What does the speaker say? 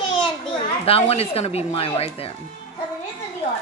Candy. That one is gonna be mine right there. Because it is in the order.